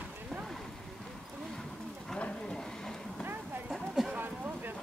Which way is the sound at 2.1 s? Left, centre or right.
Centre.